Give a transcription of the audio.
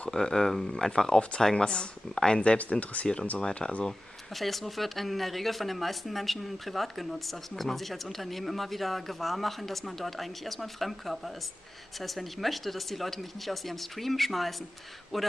einfach aufzeigen, was einen selbst interessiert und so weiter. Also Facebook wird in der Regel von den meisten Menschen privat genutzt. Das muss man sich als Unternehmen immer wieder gewahr machen, dass man dort eigentlich erstmal ein Fremdkörper ist. Das heißt, wenn ich möchte, dass die Leute mich nicht aus ihrem Stream schmeißen oder